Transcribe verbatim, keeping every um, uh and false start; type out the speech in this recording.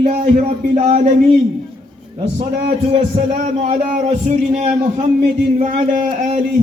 Lillahi Rabbil alemin. Ve salatu ve selamu ala Resulina Muhammedin ve ala alihi.